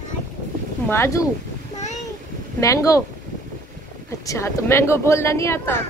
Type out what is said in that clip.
माजू, mango. अच्छा तो mango बोलना नहीं आता।